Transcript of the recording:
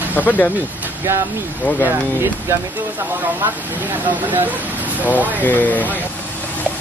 Apa dami? Gami. Oh, gami. Ya, jadi gami itu sambal tomat, jadi nggak terlalu pedas. Oke.